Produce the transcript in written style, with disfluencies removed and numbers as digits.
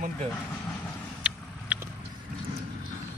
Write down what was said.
मोनखो?